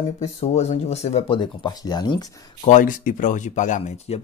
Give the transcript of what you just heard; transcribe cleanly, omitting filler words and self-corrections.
Mil pessoas, onde você vai poder compartilhar links, códigos e provas de pagamento de